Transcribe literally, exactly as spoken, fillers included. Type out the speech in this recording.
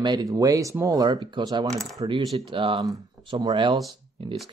Made it way smaller because I wanted to produce it um, somewhere else, in this